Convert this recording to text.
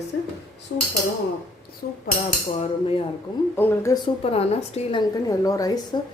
சூப்பராக இருக்கும், அருமையாக இருக்கும். உங்களுக்கு சூப்பரான ஸ்ரீலங்கன் எல்லோ ரைஸ்.